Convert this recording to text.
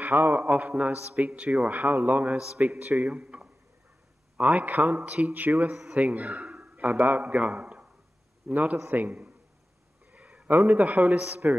How often I speak to you or how long I speak to you. I can't teach you a thing about God. Not a thing. Only the Holy Spirit.